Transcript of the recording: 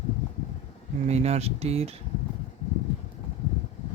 মিনারটির।